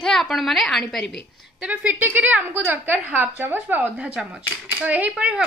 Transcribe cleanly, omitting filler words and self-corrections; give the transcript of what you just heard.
ଆପଣମାନେ ଆଣିପାରିବେ। ତେବେ ଫିଟିକିରି ଆମକୁ ଦରକାର ହାଫ୍ ଚାମଚ ବା ଅଧା ଚାମଚ। ତ ଏହିପରି।